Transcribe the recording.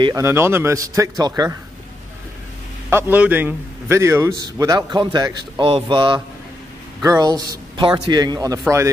An anonymous TikToker uploading videos without context of girls partying on a Friday.